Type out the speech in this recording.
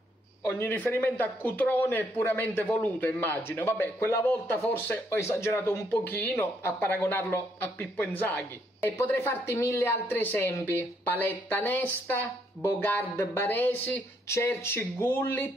Ogni riferimento a Cutrone è puramente voluto, immagino. Vabbè, quella volta forse ho esagerato un pochino a paragonarlo a Pippo Inzaghi. E potrei farti mille altri esempi. Paletta Nesta, Bogard Baresi, Cerci Gullit.